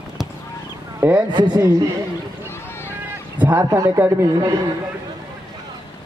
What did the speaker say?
NCC Jharkhand academy.